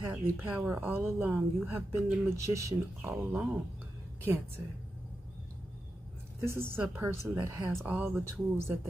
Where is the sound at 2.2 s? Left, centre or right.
Right.